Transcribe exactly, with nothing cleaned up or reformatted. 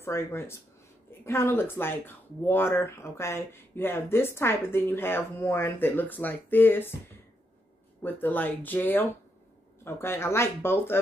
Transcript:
Fragrance. It kind of looks like water, okay? You have this type, and then you have one that looks like this with the like gel, okay? I like both of